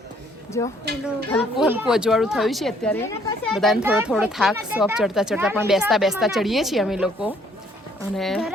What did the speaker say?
જો, હલકું હલકું અજવાળું થયું છે અત્યારે. બધાને થોડો થોડો થાક, શોખ ચડતા ચડતા પણ બેસતા બેસતા ચડીએ છીએ અમે લોકો અને.